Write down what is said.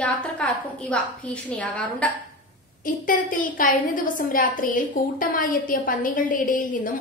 യാത്രക്കാർക്കും ഇവ ഭീഷണിയാകാറുണ്ട്. ഇത്തരത്തിൽ കഴിഞ്ഞ ദിവസം രാത്രിയിൽ കൂട്ടമായി എത്തിയ പന്നികളുടെ ഇടയിൽ നിന്നും